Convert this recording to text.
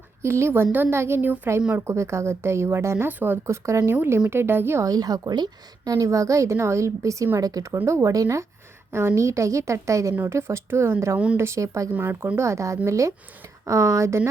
ಇಲ್ಲಿ ಒಂದೊಂದಾಗಿ ನೀವು ಫ್ರೈ ಮಾಡ್ಕೋಬೇಕಾಗತ್ತೆ ಈ ವಡಾನ. ಸೊ ಅದಕ್ಕೋಸ್ಕರ ನೀವು ಲಿಮಿಟೆಡ್ ಆಗಿ ಆಯಿಲ್ ಹಾಕ್ಕೊಳ್ಳಿ. ನಾನಿವಾಗ ಇದನ್ನು ಆಯಿಲ್ ಬಿಸಿ ಮಾಡೋಕ್ಕೆ ಇಟ್ಕೊಂಡು ವಡೆನ ನೀಟಾಗಿ ತಟ್ತಾ ಇದ್ದೇನೆ ನೋಡಿರಿ. ಫಸ್ಟು ಒಂದು ರೌಂಡ್ ಶೇಪಾಗಿ ಮಾಡಿಕೊಂಡು ಅದಾದಮೇಲೆ ಇದನ್ನು.